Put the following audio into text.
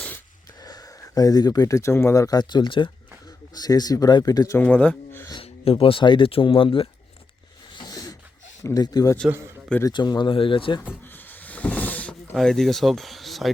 আর এদিকে পেটের চোঙ বাঁধার কাজ চলছে, শেষই প্রায় পেটের চোঙ বাঁধা। এরপর সাইডের চোঙ বাঁধবে। দেখতে পাচ্ছ পেটের চোঙ বাঁধা হয়ে গেছে। আর এদিকে সব সাইড।